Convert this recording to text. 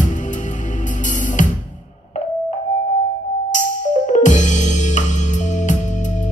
(no speech)